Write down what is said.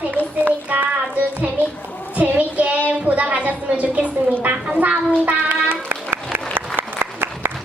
재밌으니까 아주 재밌게 보다 가셨으면 좋겠습니다. 감사합니다.